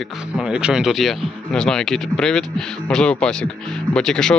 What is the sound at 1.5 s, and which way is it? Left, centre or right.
Speech, centre.